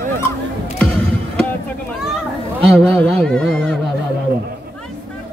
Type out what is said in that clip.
와.